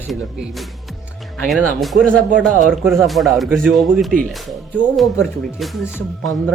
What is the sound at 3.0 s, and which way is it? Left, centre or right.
A man's voice, centre.